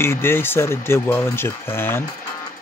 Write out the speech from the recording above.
They said it did well in Japan.